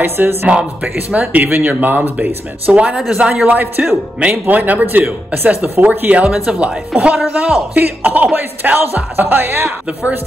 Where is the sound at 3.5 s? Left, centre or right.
Right; by 6.7 s centre.